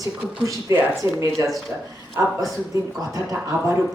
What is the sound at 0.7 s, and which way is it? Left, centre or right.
Speech, right.